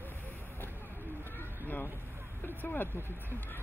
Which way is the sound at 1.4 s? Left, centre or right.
Left.